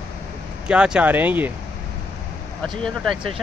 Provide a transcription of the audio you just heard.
क्या चाह रहे हैं ये? अच्छा, ये तो टैक्सेशन।